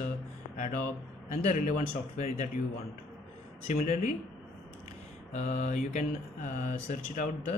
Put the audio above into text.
Adobe and the relevant software that you want. Similarly, you can search it out the